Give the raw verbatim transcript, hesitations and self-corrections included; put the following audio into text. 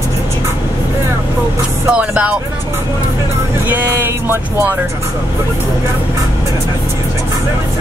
Oh, and about yay much water.